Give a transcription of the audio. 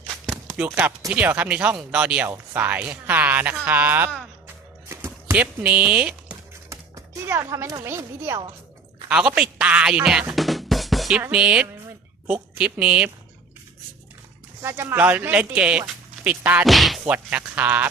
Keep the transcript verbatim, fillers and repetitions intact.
อยู่กับพี่เดี่ยวครับในช่องดอเดี่ยวสายฮานะครับ คลิปนี้ พี่เดียวทำไมหนูไม่เห็นพี่เดียวอะ เอาก็ปิดตาอยู่เนี่ย คลิปนี้ พุกคลิปนี้ เราจะมา เราเล่นเกมปิดตาตีขวดนะครับ